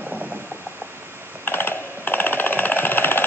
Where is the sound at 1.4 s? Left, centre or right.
Left.